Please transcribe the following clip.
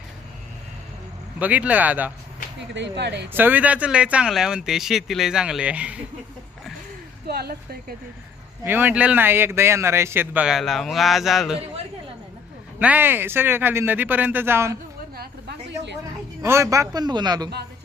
बघितलं का आता? तिकडे पाडायचं. संविधाचं लय चांगलं आहे म्हणते, शेती लय चांगली आहे. तू आलाच नाही कधी. मी म्हटलेलं नाही एकदा येणार आहे शेत बघायला, मग आज आलो. वर गेला नाही ना तू? नाही, सगळे खाली नदीपर्यंत जाऊन. वर ना बाग बघितली. होय, बाग पण बघून आलो.